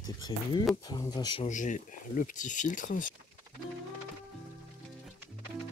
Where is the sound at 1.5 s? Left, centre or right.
Left.